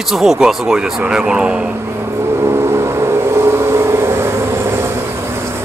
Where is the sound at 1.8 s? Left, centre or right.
Right.